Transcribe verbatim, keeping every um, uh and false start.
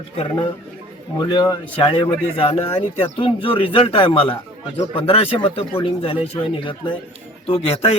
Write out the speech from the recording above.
करणं, मुलं शाळेमध्ये जाणं आणि त्यातून जो रिझल्ट आहे मला, जो पंधराशे मतं पोलिंग झाल्याशिवाय निघत नाही, तो घेता.